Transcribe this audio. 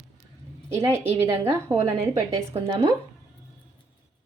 ఇలా ఈ విధంగా హోల్ అనేది పెట్టేసుకుందాము.